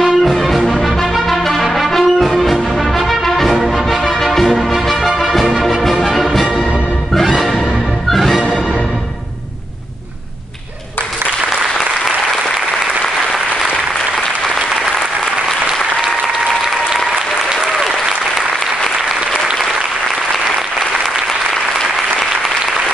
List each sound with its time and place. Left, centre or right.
0.2 s music: centre
8.1 s music: centre
17.6 s applause: centre